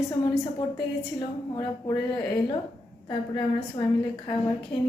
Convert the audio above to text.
মনীষা পড়তে গেছিলো, ওরা পড়ে এলো, তারপরে আমরা সবাই মিলে খাবার খেয়ে।